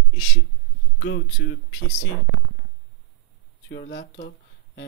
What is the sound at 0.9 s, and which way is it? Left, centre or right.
Speech, left.